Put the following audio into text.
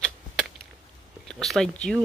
Looks like you.